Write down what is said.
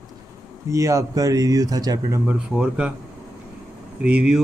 ये आपका रिव्यू था चैप्टर नंबर 4 का। रिव्यू।